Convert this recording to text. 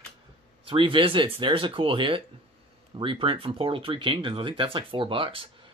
Three Visits. There's a cool hit. Reprint from Portal 3 Kingdoms. I think that's like $4.